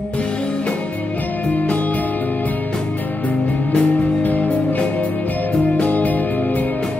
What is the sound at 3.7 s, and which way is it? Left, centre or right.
Music, left.